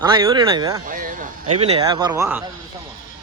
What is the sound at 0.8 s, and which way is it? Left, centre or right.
A man's voice, right.